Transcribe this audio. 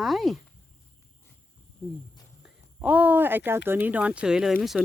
โอ้ยไอ้เจ้าตัวนี้นอนเฉยเลยไม่สน